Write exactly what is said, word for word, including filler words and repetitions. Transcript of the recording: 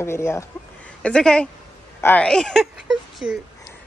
Video. It's okay? All right. It's cute.